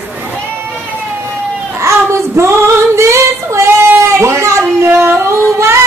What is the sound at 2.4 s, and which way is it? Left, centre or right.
Singing, right.